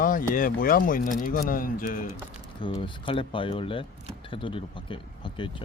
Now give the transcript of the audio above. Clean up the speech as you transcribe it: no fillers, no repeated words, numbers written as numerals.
얘 모야모 있는 이거는 이제 그 스칼렛 바이올렛 테두리로 바뀌어 있죠.